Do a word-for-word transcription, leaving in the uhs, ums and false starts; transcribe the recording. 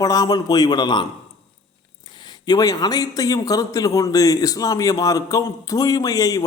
படாமல் போய்விடலாம். இவை அனைத்தையும் கருத்தில் கொண்டு இஸ்லாமிய மார்க்கம் தூய்மையை.